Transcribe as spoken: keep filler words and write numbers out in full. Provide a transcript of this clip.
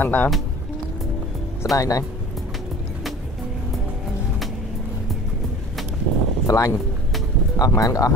ដើមស្ដាយដែរស្រឡាញ់អស់ប៉ុន្មានក៏អស់។